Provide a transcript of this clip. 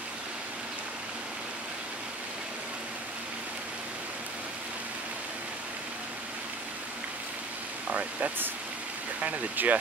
All right, that's kind of the gist.